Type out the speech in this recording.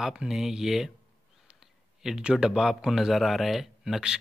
आपने ये जो डब्बा आपको नज़र आ रहा है नक्श।